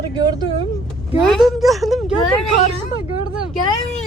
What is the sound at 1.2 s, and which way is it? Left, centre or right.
Speech, centre.